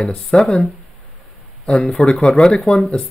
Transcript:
-7. And for the quadratic one, it's